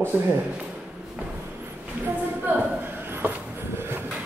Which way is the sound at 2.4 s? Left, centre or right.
Right.